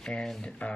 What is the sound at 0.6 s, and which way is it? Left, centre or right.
Speech, left.